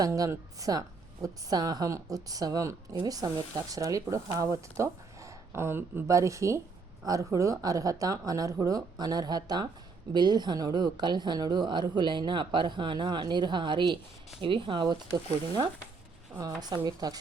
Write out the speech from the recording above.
సంగం స, ఉత్సాహం, ఉత్సవం ఇవి సంయుక్తాక్షరాలు. ఇప్పుడు హావత్తుతో బర్హి, అర్హుడు, అర్హత, అనర్హుడు, అనర్హత, బిల్హనుడు, కల్హనుడు, అర్హులైన, పర్హాన, నిర్హారి ఇవి హావత్తుతో కూడిన సంయుక్తాక్షరాలు.